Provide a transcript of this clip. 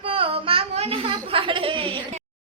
મામો ના પાડે.